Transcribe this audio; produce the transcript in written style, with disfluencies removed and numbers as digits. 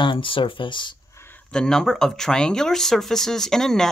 Surface. The number of triangular surfaces in a net.